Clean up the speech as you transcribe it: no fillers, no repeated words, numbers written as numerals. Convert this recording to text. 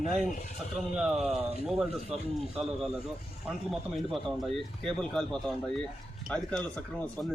న్యాయం సక్రమంగా లో voltage problem solve కాలేదు. పంటలు మొత్తం ఎండిపోతూ ఉన్నాయి, కేబుల్ కాలిపోతూ ఉన్నాయి. అధికారులు సక్రమంగా స్పందించారు.